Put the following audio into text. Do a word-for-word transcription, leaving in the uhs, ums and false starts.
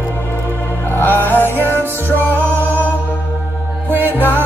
I am strong when I.